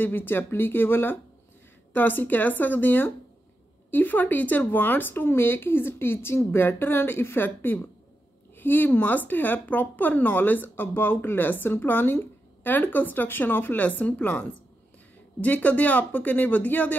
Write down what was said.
وچ ایپلیکیبل آ۔ تاں اسیں کہہ سکدے ہاں، if a teacher wants to make his teaching better and effective, he must have proper knowledge about lesson planning and construction of lesson plans. جے اک ادھیاپک نے ودھیا۔